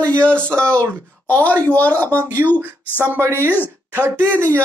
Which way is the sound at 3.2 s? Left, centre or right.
Right.